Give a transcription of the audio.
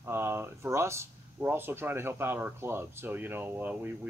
For us, we're also trying to help out our club. So, you know, we